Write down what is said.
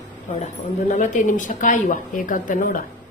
ನೋಡ, ಒಂದು 45 ನಿಮಿಷ ಕಾಯುವ, ಹೇಗಾಗ್ತದೆ ನೋಡ.